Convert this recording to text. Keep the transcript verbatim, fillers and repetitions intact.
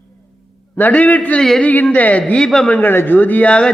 நடுவீட்டில் எரிகின்ற தீபமங்கள ஜோதியாக.